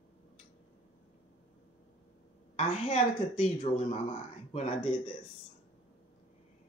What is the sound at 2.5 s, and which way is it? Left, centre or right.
Speech, left.